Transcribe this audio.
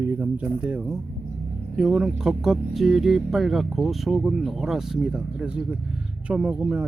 감자인데요. 요거는 겉껍질이 빨갛고 속은 노랗습니다. 그래서 이거 쪄먹으면.